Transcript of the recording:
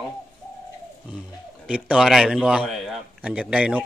ติดต่อได้แม่นบ่ ติดต่อได้ครับ อันอยากได้นก